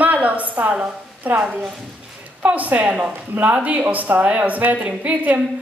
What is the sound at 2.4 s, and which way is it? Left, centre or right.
A woman's voice, right.